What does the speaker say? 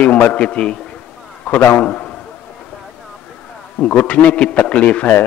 उम्र की थी। खुदा घुटने की तकलीफ है।